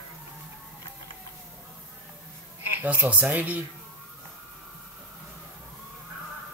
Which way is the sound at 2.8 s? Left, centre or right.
Centre.